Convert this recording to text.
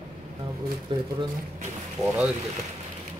ഒരു പേപ്പർ തന്നെ പോറാതിരിക്കട്ടെ.